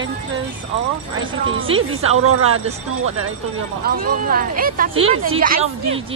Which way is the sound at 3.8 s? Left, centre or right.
Right.